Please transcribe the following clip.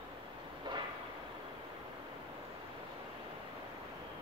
(no speech)